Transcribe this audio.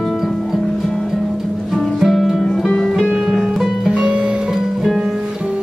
(no speech)